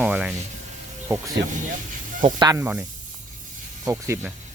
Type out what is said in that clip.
อะไรนี่60 6 ตันบ่นี่60นะ